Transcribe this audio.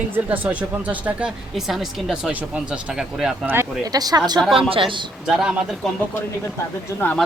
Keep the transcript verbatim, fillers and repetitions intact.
জেলটা ছয়শো পঞ্চাশ টাকা, এই সানস্ক্রিনটা ছয়শো পঞ্চাশ টাকা করে আপনারা করে। এটা আর যারা আমাদের- সাতশো পঞ্চাশ। যারা আমাদের কম্বো করে নেবেন তাদের জন্য আমাদের।